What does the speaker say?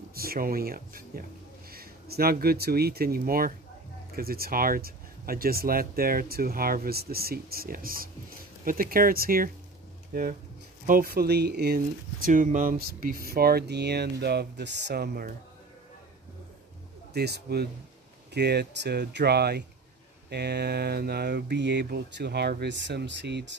showing up. Yeah, it's not good to eat anymore because it's hard. I just let there to harvest the seeds. Yes, but the carrots here, yeah, hopefully in 2 months before the end of the summer, this would get dry and I'll be able to harvest some seeds.